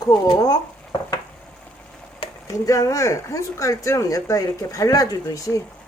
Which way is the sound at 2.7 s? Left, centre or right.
Left.